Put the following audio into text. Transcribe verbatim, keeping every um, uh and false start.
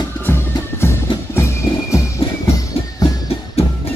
(no speech)